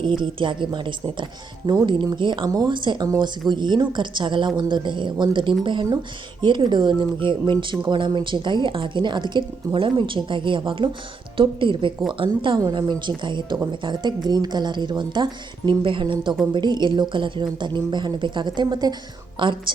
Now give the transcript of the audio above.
ಈ ರೀತಿಯಾಗಿ ಮಾಡಿ ಸ್ನೇಹಿತರೆ. ನೋಡಿ, ನಿಮಗೆ ಅಮಾವಾಸ್ಯೆ ಅಮಾವಾಸ್ಯೆಗೂ ಏನೂ ಖರ್ಚಾಗಲ್ಲ. ಒಂದು ನಿಂಬೆಹಣ್ಣು, ಎರಡು ನಿಮಗೆ ಒಣ ಮೆಣಸಿನ್ಕಾಯಿ, ಹಾಗೆಯೇ ಅದಕ್ಕೆ ಒಣ ಮೆಣಸಿನ್ಕಾಯಿಗೆ ಯಾವಾಗಲೂ ತೊಟ್ಟಿರಬೇಕು ಅಂತ ಒಣ ಮೆಣಸಿನ್ಕಾಯಿ ತೊಗೊಬೇಕಾಗುತ್ತೆ. ಗ್ರೀನ್ ಕಲರ್ ಇರುವಂಥ ನಿಂಬೆಹಣ್ಣನ್ನು ತೊಗೊಂಬಿಡಿ, ಯೆಲ್ಲೋ ಕಲರ್ ಇರುವಂಥ ನಿಂಬೆಹಣ್ಣು ಬೇಕಾಗುತ್ತೆ. ಮತ್ತು.